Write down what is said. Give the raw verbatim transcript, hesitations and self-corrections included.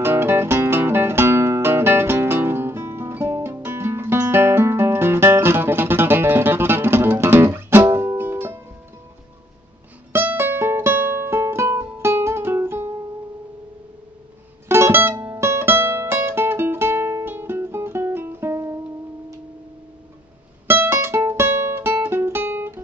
(no speech)